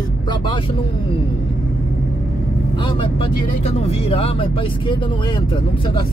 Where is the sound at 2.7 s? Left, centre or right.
Left.